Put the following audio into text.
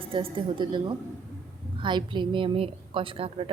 আস্তে আস্তে হতে দেবো। হাই ফ্লেমে আমি কাঁকড়াটা।